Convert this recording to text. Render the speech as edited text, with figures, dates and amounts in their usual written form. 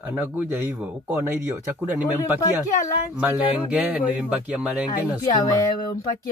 Anakuja hivyo. Uko na ilio chakula nimempakia Ulimpakia lunch malenge, ikarudi hivyo hivyo. Nilimpakia malenge na Ai, pia sukuma. Wewe umpakie.